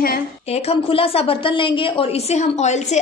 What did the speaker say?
हैं। एक हम खुला सा बर्तन लेंगे और इसे हम ऑयल से